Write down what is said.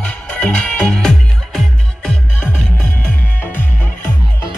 (no speech)